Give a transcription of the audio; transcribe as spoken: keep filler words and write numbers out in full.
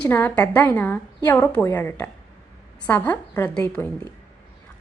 పెద్ద ఆయన ఎవరో పోయాడట. సభ రద్దయిపోయింది.